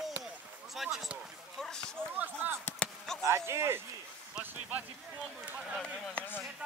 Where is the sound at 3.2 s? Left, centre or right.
Right.